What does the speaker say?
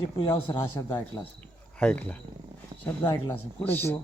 पूजा अवसर हा शब्द ऐकला असेल. ऐकला. शब्द ऐकला असेल. कुठे तो?